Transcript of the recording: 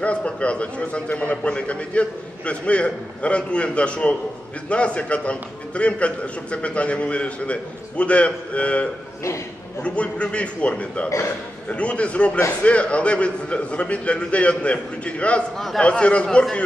Газ показує, що антимонопольний комітет, тобто ми гарантуємо, да, що від нас, яка там підтримка, щоб це питання ми вирішили, буде ну, в будь-якій формі. Да. Люди зроблять все, але ви зробіть для людей одне: включіть газ, а оці розборки.